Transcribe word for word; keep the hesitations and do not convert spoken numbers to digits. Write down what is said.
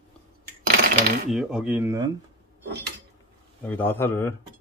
그다음에 이 여기 있는 여기 나사를.